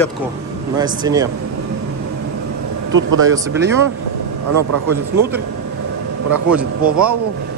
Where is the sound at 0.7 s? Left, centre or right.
Centre.